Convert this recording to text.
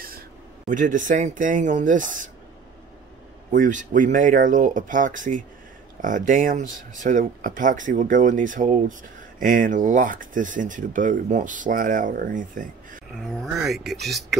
We did the same thing on this. We made our little epoxy dams so the epoxy will go in these holes and lock this into the boat. It won't slide out or anything. All right, just